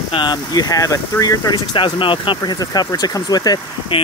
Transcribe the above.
You have a 3-year, 36,000 mile comprehensive coverage that comes with it.